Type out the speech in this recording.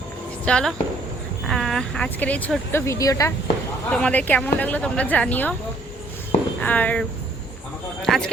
চলো, আজকের এই ছোট্ট ভিডিওটা তোমাদের কেমন লাগলো তোমরা জানিও। আর আজকে।